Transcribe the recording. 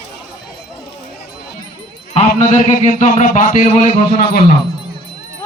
আপনাদেরকে কিন্তু আমরা বাতিল বলে ঘোষণা করলাম।